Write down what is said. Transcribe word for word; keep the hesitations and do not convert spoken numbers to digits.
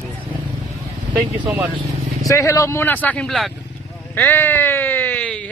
Thank you so much. Say hello muna sa aking vlog. Hey!